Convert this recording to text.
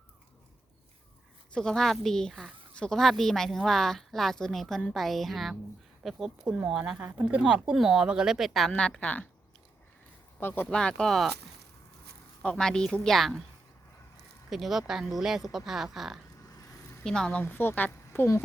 สุขภาพดีค่ะ สุขภาพดีหมายถึงว่าล่าสุดนี่เพิ่นไปหา ไปพบคุณหมอนะคะ เพิ่นขึ้นหอดคุณหมอมันก็เลยไปตามนัดค่ะ ปรากฏว่าก็ออกมาดีทุกอย่าง ขึ้นอยู่กับการดูแลสุขภาพค่ะ พี่น้องลองโฟกัสพุ่ง